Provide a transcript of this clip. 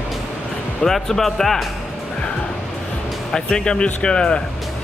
Well, that's about that. I think I'm just gonna